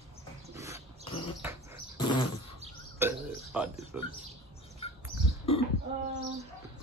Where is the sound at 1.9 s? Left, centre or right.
Centre.